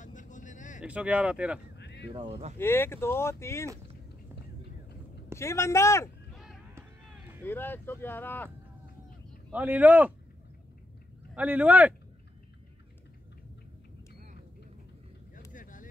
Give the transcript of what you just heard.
111 13 13 हो रहा। 1 2 3 शिव अंदर। 13 111। आ लीलो, आ लीलो।